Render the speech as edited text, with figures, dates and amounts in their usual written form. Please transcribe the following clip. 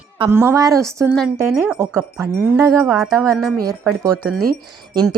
అమ్మవారు వస్తుందంటేనే ఒక పండగ వాతావరణం ఏర్పడిపోతుంది. ఇంటి.